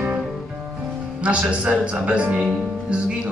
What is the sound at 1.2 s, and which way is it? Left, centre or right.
Speech, right.